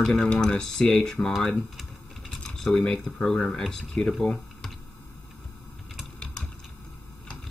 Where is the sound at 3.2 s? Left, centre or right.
Left.